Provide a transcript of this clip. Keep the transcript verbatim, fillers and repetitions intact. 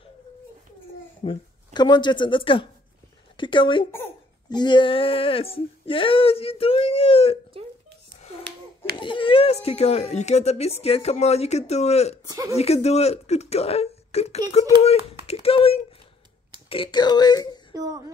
Come on, Jetson, let's go. Keep going. Yes. Yes, you're doing it. Don't be scared. Yes, keep going. You can't be scared. Come on, you can do it. You can do it. Good guy. Good, good, good boy. Keep going. Keep going. You want